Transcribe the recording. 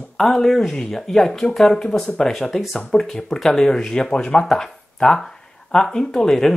Alergia. E aqui eu quero que você preste atenção. Por quê? Porque a alergia pode matar, tá? A intolerância.